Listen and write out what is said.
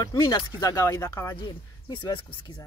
Mi nasikizaga Waithaka wa Jane. Mi siwezi kusikiza.